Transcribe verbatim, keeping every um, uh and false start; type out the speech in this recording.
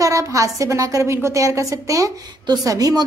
आप हाथ से बनाकर भी इनको तैयार कर सकते हैं। तो सभी।